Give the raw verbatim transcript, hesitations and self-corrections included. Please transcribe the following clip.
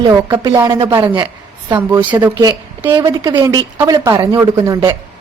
ലോക്കപ്പിലാണെന്ന് പറഞ്ഞ് സംഭവിച്ചതൊക്കെ രേവതിക്ക് വേണ്ടി അവൾ പറഞ്ഞു കൊടുക്കുന്നുണ്ട്.